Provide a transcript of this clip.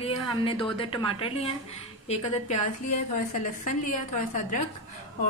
लिए हमने 2 अदद टमाटर लिए हैं, एक अदद प्याज लिया है, थोड़ा सा लहसुन लिया है, थोड़ा सा अदरक। और।